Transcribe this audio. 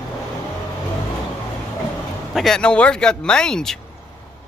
I got nowhere's got the mange.